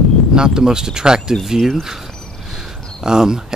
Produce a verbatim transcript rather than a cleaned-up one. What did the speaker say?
Not the most attractive view. Um,